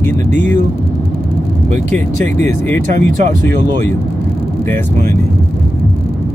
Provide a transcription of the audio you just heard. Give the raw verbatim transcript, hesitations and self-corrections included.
Getting a deal. But check this. Every time you talk to your lawyer, that's money.